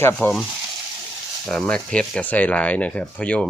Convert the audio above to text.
ครับผม มักเผ็ดก็ใส่หลายนะครับพะโย